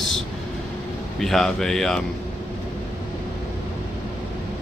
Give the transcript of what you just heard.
We have a